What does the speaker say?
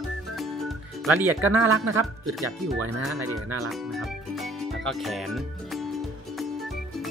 รายละเอียดก็น่ารักนะครับจุดขยับที่หัวเห็นไหมฮะรายละเอียดน่ารักนะครับ แล้วก็แขน